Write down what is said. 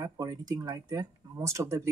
or anything like that. Most of the